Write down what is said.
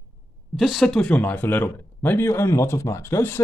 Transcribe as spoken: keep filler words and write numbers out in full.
Just sit with your knife a little bit. Maybe you own lots of knives. Go sit.